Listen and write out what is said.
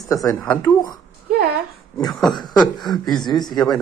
Ist das ein Handtuch? Ja. Wie süß, ich habe ein